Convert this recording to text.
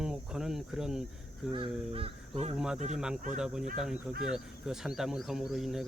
목하는 그런 그 우마들이 많고 하다 보니까 거기에 그 산담을 허무로 인해.